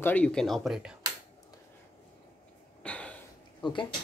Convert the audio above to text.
Card you can operate. Okay.